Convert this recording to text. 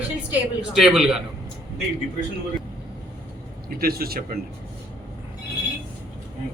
Stable. Stable గానే ఉంది. అంటే ఈ డిప్రెషన్ ఇటే చూసి చెప్పండి.